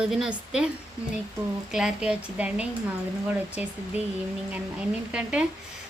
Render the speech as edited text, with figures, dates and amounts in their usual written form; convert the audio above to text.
వదిన వస్తే మీకు క్లారిటీ వచ్చిద్దండి. మా వదిన కూడా వచ్చేసిద్ది ఈవినింగ్ అని. ఎన్నింటికంటే